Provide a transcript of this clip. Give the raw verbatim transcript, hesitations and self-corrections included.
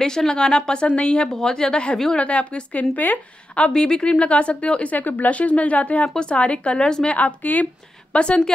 लगाना पसंद नहीं है, बहुत ज़्यादा हैवी हो जाता है आपकी स्किन पे, आप बीबी क्रीम लगा सकते हो। इस टाइप के ब्लशेज मिल जाते हैं आपको सारे कलर्स में, आपकी पसंद के।